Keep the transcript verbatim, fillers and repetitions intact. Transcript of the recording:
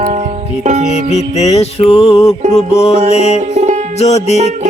পৃথিবীতে সুখ বলে যদি।